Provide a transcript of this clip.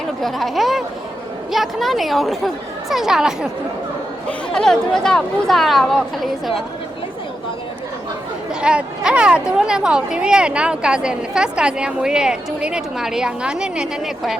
လို့ပြောထားဟဲ့ရခဏနေအောင်လို့ဆက်ရှာလိုက်အဲ့လိုသူတို့ကပူစားတာပေါ့ကလေးဆိုတော့ တိရစ္ဆာန်ရုံသွားခဲ့တဲ့တွေ့ကြုံလေး အဲ့ဒါသူတို့နဲ့မဟုတ်သူတို့ရဲ့နောက် cousin first cousin ကမွေးတဲ့တူလေးနဲ့တူမလေးက9နှစ်နဲ့2နှစ်ခွဲ။